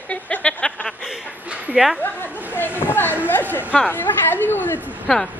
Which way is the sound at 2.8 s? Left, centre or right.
Left.